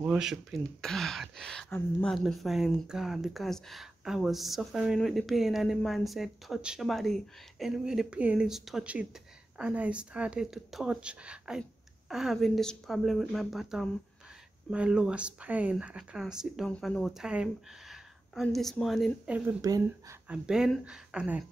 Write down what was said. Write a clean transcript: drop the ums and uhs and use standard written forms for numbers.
Worshiping God and magnifying God because I was suffering with the pain, and the man said, touch your body, and where the pain is, touch it. And I started to touch. I having this problem with my bottom, my lower spine. I can't sit down for no time. And this morning, every bend, I bend and I